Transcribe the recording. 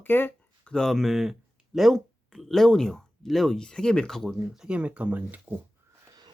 그 다음에 레온이요. 레온 이 세 개 메카거든요. 세 개 메카만 있고.